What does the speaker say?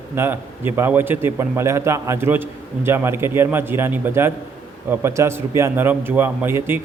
જે ભાવ હોય છે તે પણ મળ્યા હતા. આજરોજ ઊંઝા માર્કેટયાર્ડમાં જીરાની બજાર 50 રૂપિયા નરમ જોવા મળી હતી.